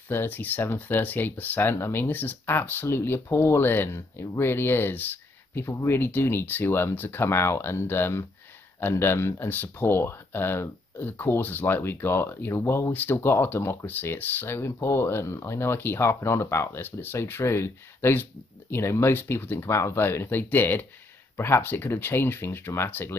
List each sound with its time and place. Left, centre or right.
0.1 s speech: left